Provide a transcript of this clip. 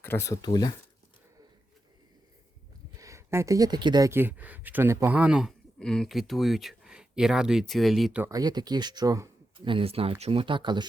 Красотуля. Знаєте, є такі деякі, що непогано квітують і радують ціле літо, а є такі, що я не знаю, чому так, але